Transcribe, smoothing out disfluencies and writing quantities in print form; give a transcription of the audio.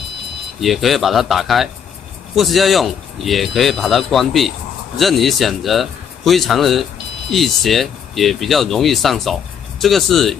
也可以把它打开；不需要用也可以把它关闭，任你选择，非常的易学，也比较容易上手。这个是。